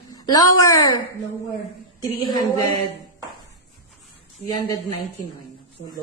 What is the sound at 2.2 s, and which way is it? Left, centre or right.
Speech, centre.